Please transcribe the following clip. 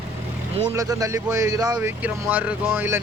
3 லட்சம் தள்ளி போய் தான் விற்கிற மாதிரி இருக்கும். இல்லை.